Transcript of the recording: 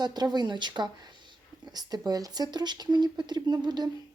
Травиночка, стебельце трошки мені потрібно буде.